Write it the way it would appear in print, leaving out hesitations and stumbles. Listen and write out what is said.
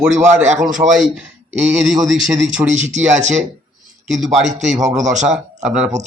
পরিবার এখন সবাই এই এদিক ওদিক সেদিক ছড়িয়ে ছিটিয়ে আছে, কিন্তু বাড়ির তো এই ভগ্নদশা আপনারা।